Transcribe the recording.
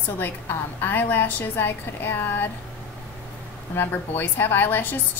So like eyelashes I could add. Remember, boys have eyelashes.